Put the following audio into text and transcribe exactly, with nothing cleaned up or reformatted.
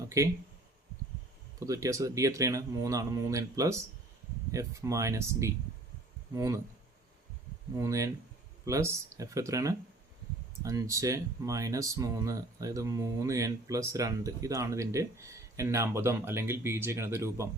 Okay, പൊതുവ്യത്യാസം D എത്രയാണ്? മൂന്നാണ്. മൂന്ന് n plus f minus d. മൂന്ന് മൂന്ന് N plus F എത്രയാണ്? അഞ്ച് മൈനസ് മൂന്ന്, അതായത് മൂന്ന് എൻ പ്ലസ് രണ്ട്. ഇതാണ് ഇതിന്റെ എന്നാം പദം അല്ലെങ്കിൽ ബീജഗണിത രൂപം.